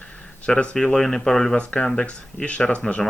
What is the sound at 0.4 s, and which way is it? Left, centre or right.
Speech, left.